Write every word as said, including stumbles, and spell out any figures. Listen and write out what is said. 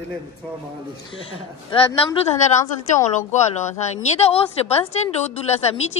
남도 다나 랑설 정 로 go lo sa nye da os re bus stand do dula sa mi.